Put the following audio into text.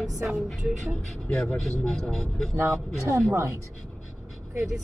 Sound Tuesha? Yeah, but it doesn't matter. Now turn right. Okay, this.